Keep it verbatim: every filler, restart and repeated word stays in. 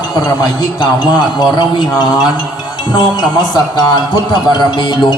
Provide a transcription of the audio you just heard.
ประมัยยิกาวาสวรวิหารน้อมนมัสการพุทธบารมีหลวง